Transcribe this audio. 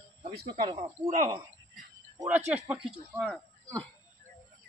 अब इसको करो, हाँ पूरा, पूरा चेस्ट पर खींचो, हाँ।